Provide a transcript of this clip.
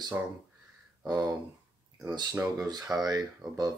Some, and the snow goes high above.